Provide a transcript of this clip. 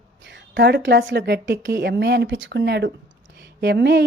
Third క్లాసులో గట్టెక్కి MA అనిపించుకున్నాడు. MA.